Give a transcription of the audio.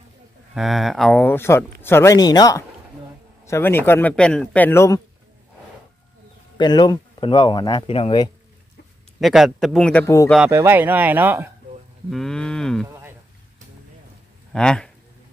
ເອົາສອດໄວ້ນີ້ເนาະ ສອດໄວ້ນີ້ກ່ອນ ມັນເປັນລົມ ເປັນລົມ ເພິ່ນເວົ້າຫັ້ນນະ ພີ່ນ້ອງເອີຍ. ແລ້ວກໍຕະປຸງຕະປູກໍເອົາໄປໄວ້ເນາະອ້າຍເນາະ. ໂດຍ.